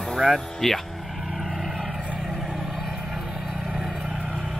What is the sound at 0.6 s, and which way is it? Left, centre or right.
Speech, centre.